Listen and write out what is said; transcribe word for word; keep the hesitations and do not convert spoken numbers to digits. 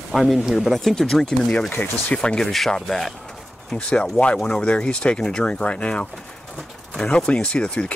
I'm in here, but I think they're drinking in the other cage. Let's see if I can get a shot of that. You can see that white one over there. He's taking a drink right now. And hopefully you can see that through the